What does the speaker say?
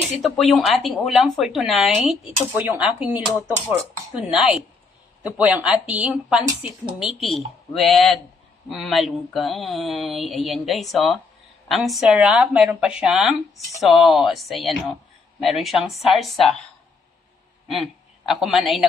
Ito po yung ating ulam for tonight. Ito po yung aking niluto for tonight. Ito po yung ating pansit Mickey with malunggay. Ayan guys, oh. Ang sarap. Mayroon pa siyang sauce. Ayan, oh. Mayroon siyang sarsa. Ako man ay